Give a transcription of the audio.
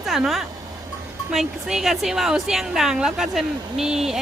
จ้ะเนาะ มันซี่กับซี่เว้าเสียงดัง แล้วก็จะมี